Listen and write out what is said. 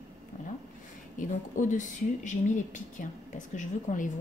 Voilà. Et donc au-dessus, j'ai mis les pics parce que je veux qu'on les voit.